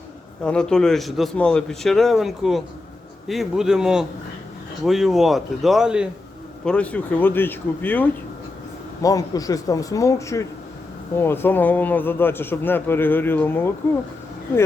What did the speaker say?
Анатолійович досмали підчеревинку і будемо воювати далі. Поросюхи водичку п'ють, мамку щось там смокчуть. О, сама головна задача, щоб не перегоріло молоко. Ну, я